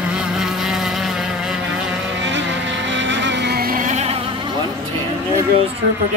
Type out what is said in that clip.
110. And there goes Trooper.